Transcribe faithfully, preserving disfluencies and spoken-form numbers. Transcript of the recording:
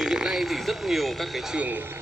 Hiện nay thì rất nhiều các cái trường.